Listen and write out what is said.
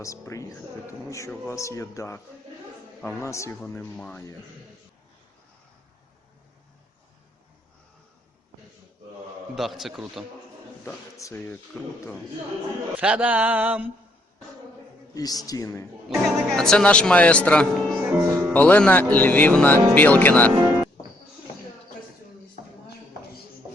Вас приїхати, тому що у вас є дах, а в нас його немає. Дах, це круто. Дах — це є круто. Та-дам! І стіни. А це наш маестро Олена Львівна Білкіна.